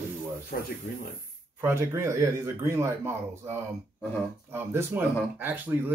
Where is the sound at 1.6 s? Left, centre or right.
Centre.